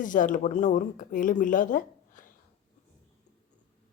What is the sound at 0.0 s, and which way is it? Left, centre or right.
Speech, left.